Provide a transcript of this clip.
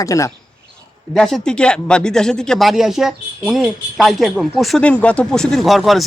থাকে না। দেশের থেকে বা বিদেশের থেকে বাড়ি এসে উনি কালকে পরশুদিন, গত পরশুদিন ঘর করেছে।